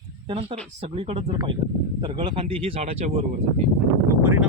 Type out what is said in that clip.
त्यानंतर सगळीकडे जर पाहिलं तर गळफांदी ही झाडाच्या वर वर जाते. तो परिणाम.